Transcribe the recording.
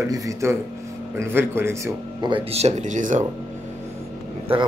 Louis Vuitton, ba nouvelle collection mo badishabe déjà eza wa. Ntaka.